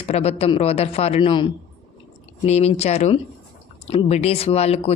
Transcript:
ప్రభుత్వం రూథర్ఫోర్డ్ను నియమించారు. బ్రిటిష్ వాళ్లకు.